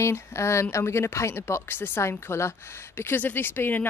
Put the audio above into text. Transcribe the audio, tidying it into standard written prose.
And we're going to paint the box the same colour. Because of this being a